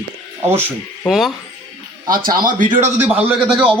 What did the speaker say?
অবশ্যই। মামা। আচ্ছা, আমার ভিডিওটা যদি ভালো লেগে থাকে।